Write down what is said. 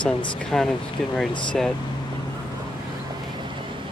Sun's kind of getting ready to set.